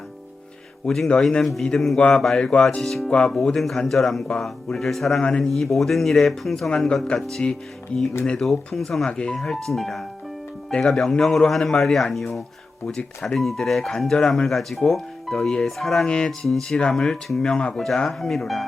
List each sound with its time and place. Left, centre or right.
0.9 s speech: centre
2.8 s speech: centre
3.1 s speech: centre
3.3 s speech: centre
9.0 s speech: centre
13.2 s speech: centre
16.0 s speech: centre